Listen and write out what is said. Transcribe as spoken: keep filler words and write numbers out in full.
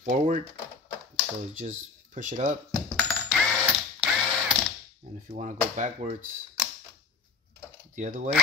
Forward, so just push it up, and if you wanna go backwards, the other way.